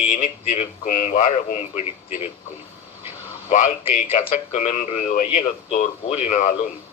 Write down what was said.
இனித்திருக்கும், வாழவும் பிடித்திருக்கும். வாழ்க்கை கசக்கும் என்று வையகத்தோர் கூறினாலும்.